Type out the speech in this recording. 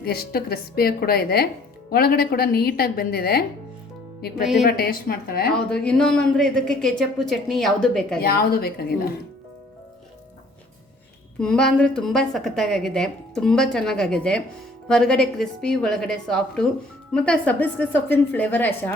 ಎಷ್ಟು ಕ್ರಿಸ್ಪಿಯಾಗಿ ಕೂಡ ಇದೆ, ಒಳಗಡೆ ಕೂಡ ನೀಟಾಗಿ ಬೆಂದಿದೆ. ಈಗ ಪ್ರತಿಭಾ ಟೇಸ್ಟ್ ಮಾಡ್ತಾಳೆ. ಹೌದು, ಇನ್ನೊಂದಂದ್ರೆ ಇದಕ್ಕೆ ಕೆಚಪ್ಪು, ಚಟ್ನಿ ಯಾವುದು ಬೇಕಾಗಿಲ್ಲ. ಯಾವುದು ಬೇಕಾಗಿಲ್ಲ. ತುಂಬ ಅಂದರೆ ತುಂಬ ಸಖತ್ತಾಗಿದೆ, ತುಂಬ ಚೆನ್ನಾಗಾಗಿದೆ. ಹೊರಗಡೆ ಕ್ರಿಸ್ಪಿ, ಒಳಗಡೆ ಸಾಫ್ಟು ಮತ್ತು ಸಬ್ಬಸಿಗೆ ಸೊಪ್ಪಿನ ಫ್ಲೇವರ್ ಆಶಾ.